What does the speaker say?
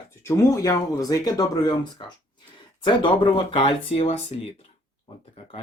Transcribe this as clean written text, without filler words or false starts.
Чому я за яке добриво я вам скажу? Це добриво кальцієва селітра. От така.